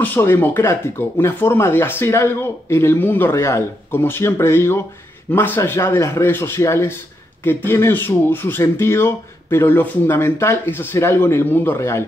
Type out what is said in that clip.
Democrático, una forma de hacer algo en el mundo real. Como siempre digo, más allá de las redes sociales que tienen su sentido, pero lo fundamental es hacer algo en el mundo real.